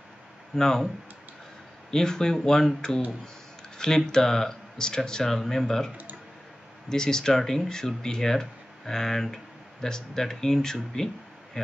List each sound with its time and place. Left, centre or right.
0.6 s speech: centre
1.9 s speech: centre
6.9 s speech: centre
11.6 s a sound: centre